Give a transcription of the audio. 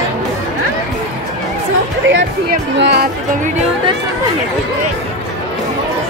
છોકરી હતી એમ. વાહ, તો વિડીયો ઉતારશો ને.